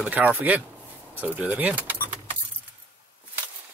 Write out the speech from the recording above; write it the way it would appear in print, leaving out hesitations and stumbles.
The car off again. So we'll do that again.